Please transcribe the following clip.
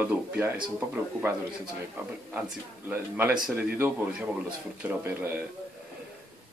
Doppia e sono un po' preoccupato, nel senso che, anzi, il malessere di dopo diciamo che lo sfrutterò per